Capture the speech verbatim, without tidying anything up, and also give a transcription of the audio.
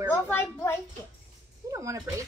What if I break it? You don't want to break.